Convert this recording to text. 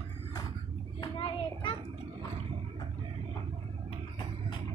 किनारे तक।